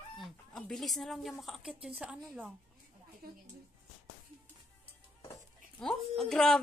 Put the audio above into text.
Ang bilis na lang niya makaakyat dyan sa ano lang. Oh, grabe.